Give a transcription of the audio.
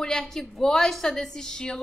Mulher que gosta desse estilo.